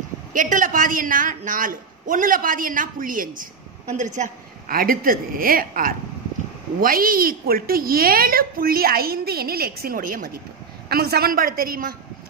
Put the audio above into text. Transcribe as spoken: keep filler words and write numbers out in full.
எட்டுல பாதி என்ன? நாலு. ஒண்ணுல பாதி என்ன? புள்ளி அஞ்சு. வந்துருச்சா? அடுத்தது ஆறு. Y equal to ஏழு புள்ளி ஐந்து எனில் எக்ஸினுடைய மதிப்பு. நமக்கு சமன்பாடு தெரியுமா?